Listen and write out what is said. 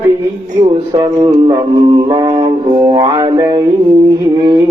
النبي صلى الله عليه.